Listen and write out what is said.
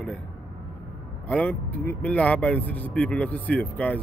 There. I don't me laugh about the people just be safe, because.